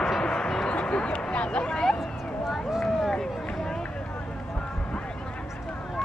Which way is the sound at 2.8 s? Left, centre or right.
Centre.